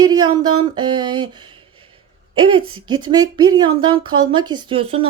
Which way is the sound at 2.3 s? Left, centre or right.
Centre.